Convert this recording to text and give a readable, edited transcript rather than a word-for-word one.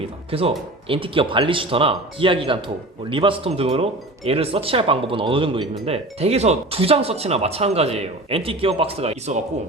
그래서 앤틱기어 발리슈터나 기아기간토, 리바스톰 등으로 얘를 서치할 방법은 어느 정도 있는데 덱에서 두 장 서치나 마찬가지예요. 앤틱 기어 박스가 있어갖고.